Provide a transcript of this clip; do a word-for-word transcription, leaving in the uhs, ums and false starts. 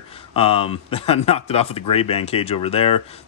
Um, I knocked it off of the gray band cage over there.